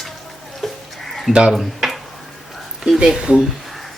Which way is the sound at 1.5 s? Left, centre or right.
Centre.